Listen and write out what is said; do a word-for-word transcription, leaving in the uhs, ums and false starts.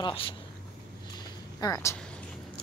Off. Alright.